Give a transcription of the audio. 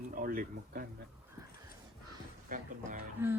เอาเหล็กมากั้นนะ กั้นต้นไม้